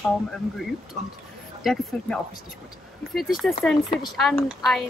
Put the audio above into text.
Raum geübt und der gefällt mir auch richtig gut. Wie fühlt sich das denn für dich an, ein